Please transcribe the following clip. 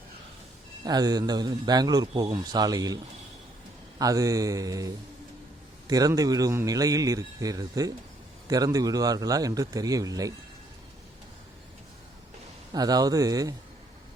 அது இந்த பெங்களூர் போகும் சாலையில் அது திறந்து விடும் நிலையில் இருக்கிறது. திறந்து விடுவார்களா என்று தெரியவில்லை. அதாவது.